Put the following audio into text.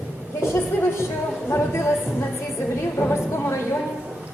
Я щаслива, що народилась на цій землі в Броварському районі.